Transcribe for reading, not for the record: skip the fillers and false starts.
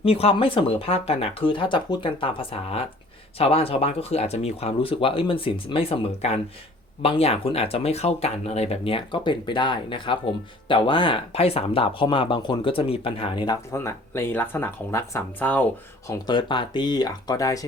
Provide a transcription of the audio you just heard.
มีความไม่เสมอภาคกันอะคือถ้าจะพูดกันตามภาษาชาวบ้านชาวบ้านก็คืออาจจะมีความรู้สึกว่าเอ้ยมันสินไม่เสมอกัน บางอย่างคุณอาจจะไม่เข้ากันอะไรแบบนี้ก็เป็นไปได้นะครับผมแต่ว่าไพ่สามดาบเข้ามาบางคนก็จะมีปัญหาในลักษณะของรักสามเศร้าของ third party อ่ะก็ได้เช่น